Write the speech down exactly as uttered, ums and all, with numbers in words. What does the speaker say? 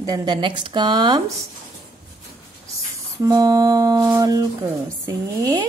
Then the next comes small k. Say.